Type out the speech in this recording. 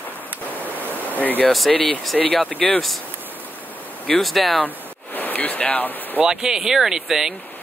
There you go, Sadie. Sadie got the goose. Goose down. Goose down. Well, I can't hear anything.